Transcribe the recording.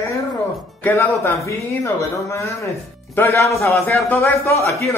Perro. Qué helado tan fino, güey, no mames. Entonces ya vamos a vaciar todo esto aquí en